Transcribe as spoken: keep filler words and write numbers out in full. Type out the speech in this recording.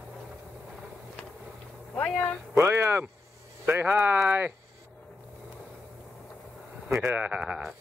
William. William, say hi. Yeah.